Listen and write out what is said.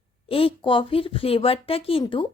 এই কফির ফ্লেভারটা কিন্তু